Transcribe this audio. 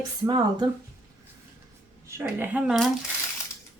Tepsime aldım. Şöyle hemen.